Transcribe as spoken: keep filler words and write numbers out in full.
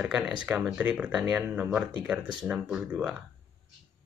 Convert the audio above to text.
S K Menteri Pertanian Nomor tiga ratus enam puluh dua.